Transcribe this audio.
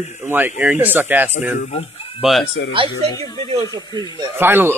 I'm like, Aaron, you suck ass, man. But I said your videos are pretty lit. Finally,